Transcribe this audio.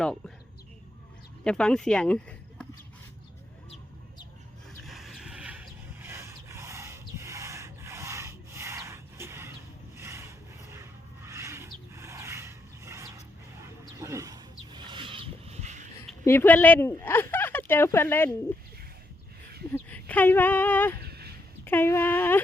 หรอก จะฟังเสียง มีเพื่อนเล่น เจอเพื่อนเล่น ใครว่า ใครว่า